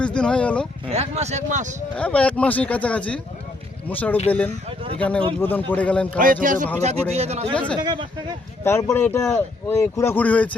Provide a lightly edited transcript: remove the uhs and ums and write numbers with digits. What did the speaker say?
দিন হয়ে গেল, এক মাস, বা এক মাসের কাছাকাছি মোশাররফ এলেন, এখানে উদ্বোধন করে গেলেন, কাজ হবে ভালো করে, ঠিক আছে। তারপরে এটা ওই খুঁড়াখুড়ি হয়েছে।